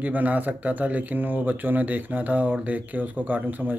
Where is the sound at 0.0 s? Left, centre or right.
Right.